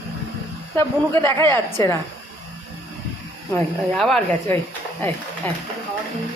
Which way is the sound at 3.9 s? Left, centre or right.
Centre.